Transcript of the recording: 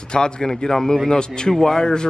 Todd's gonna get on moving those two wires.